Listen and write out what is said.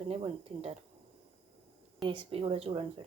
తింటారు. రెసిపీ కూడా చూడండి ఫ్రెండ్స్.